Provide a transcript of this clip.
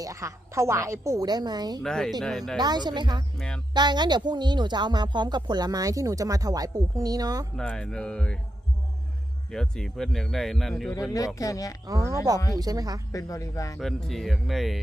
อะค่ะ ถวายปู่ได้ไหม ได้ หนูติดมา ได้ ได้ใช่ไหมคะ แม่น ได้งั้นเดี๋ยวพรุ่งนี้หนูจะเอามาพร้อมกับผลไม้ที่หนูจะมาถวายปู่พรุ่งนี้เนาะ ได้เลย เดี๋ยวสีเพิ่นอยากได้นั่นอยู่ ตัว เพิ่นบอก เล็กๆแค่เนี้ย อ๋อบอกอยู่ใช่ไหมคะ เป็นบริวาร เพิ่นสีอยากได้